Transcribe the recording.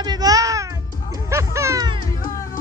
Bigode!